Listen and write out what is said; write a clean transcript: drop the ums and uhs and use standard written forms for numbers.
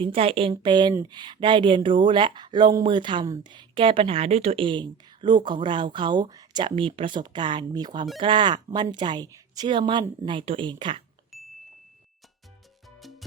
สินใจเองเป็น ได้เรียนรู้และลงมือทำแก้ปัญหาด้วยตัวเอง ลูกของเราเขาจะมีประสบการณ์ มีความกล้ามั่นใจ เชื่อมั่นในตัวเองค่ะ